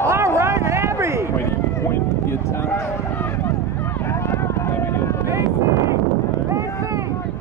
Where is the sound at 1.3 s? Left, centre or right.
Left.